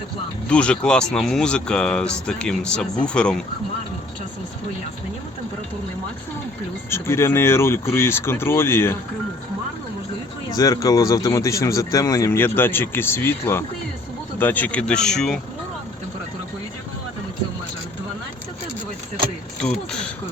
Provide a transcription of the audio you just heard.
Дуже класна музика з таким сабвуфером. Хмарно, часом з проясненнями, температурний максимум плюс Шкіряний руль, круїз-контроль є. В Криму хмарно, можливі прояснення. Дзеркало з автоматичним затемненням, є датчики світла, У Києві суботу датчики дощу. Хмуро, температура повітря коливатиметься в межах 12-20. Тут.